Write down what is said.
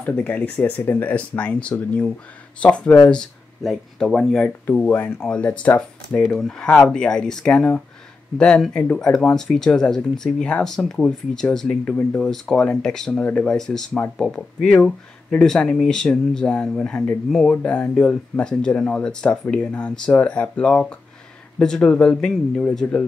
After the Galaxy S8 and the S9, so the new softwares like the OneUI 2 and all that stuff, they don't have the iris scanner. Then into advanced features, as you can see, we have some cool features linked to Windows, call and text on other devices, smart pop-up view, reduce animations and one-handed mode, and dual messenger and all that stuff, video enhancer, app lock, digital well-being, new digital